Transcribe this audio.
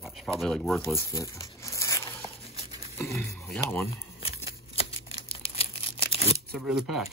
It's probably like worthless, but we got one. It's every other pack.